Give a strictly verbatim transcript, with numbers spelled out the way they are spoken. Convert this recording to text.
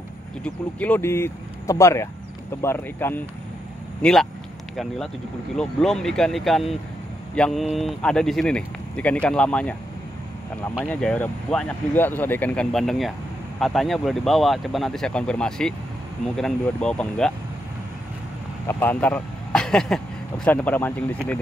tujuh puluh kilo ditebar ya, tebar ikan nila. Ikan nila tujuh puluh kilo, belum ikan-ikan yang ada di sini nih, ikan-ikan lamanya. Ikan lamanya jaya udah banyak juga, terus ada ikan-ikan bandengnya. Katanya boleh dibawa, coba nanti saya konfirmasi, kemungkinan boleh dibawa apa enggak. Kapan ntar kepesan pada mancing di sini nih.